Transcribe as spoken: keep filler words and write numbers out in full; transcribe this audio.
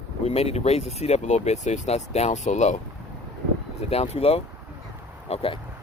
We may need to raise the seat up a little bit so it's not down so low. Is it down too low? No. Okay.